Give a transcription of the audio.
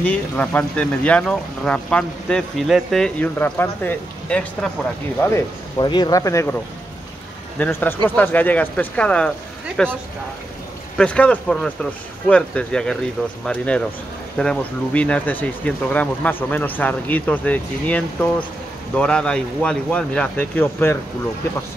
Rapante mediano, rapante filete y un rapante extra por aquí, ¿vale? Por aquí rape negro. De nuestras costas gallegas, pescados por nuestros fuertes y aguerridos marineros. Tenemos lubinas de 600 gramos más o menos, sarguitos de 500, dorada igual, igual. Mirad, qué opérculo, qué pasa.